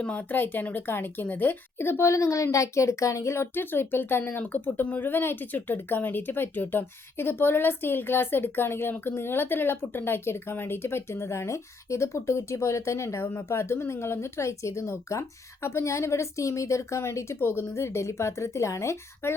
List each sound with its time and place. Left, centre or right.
0.0 s a woman's voice: left